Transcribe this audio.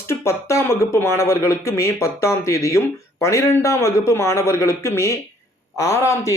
10ஆம் வகுப்பு மாணவர்களுக்கு மே 10ஆம் தேதியும், 12ஆம் வகுப்பு மாணவர்களுக்கு மே 6ஆம் தேதி.